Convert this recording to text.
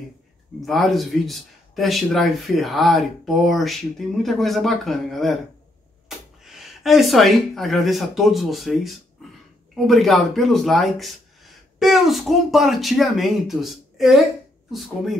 Vários vídeos, test drive Ferrari, Porsche, tem muita coisa bacana, galera. É isso aí, agradeço a todos vocês. Obrigado pelos likes, pelos compartilhamentos e os comentários.